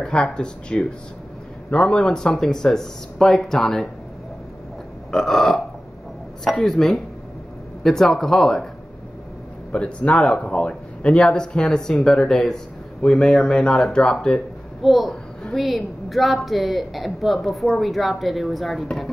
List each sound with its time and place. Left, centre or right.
0.0 s a man's voice: centre
5.1 s speech: centre
6.6 s a man's voice: centre
9.7 s a man's voice: centre
14.8 s speech: centre